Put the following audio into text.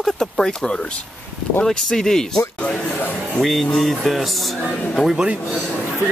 Look at the brake rotors. They're like CDs. What? We need this. Don't we, buddy?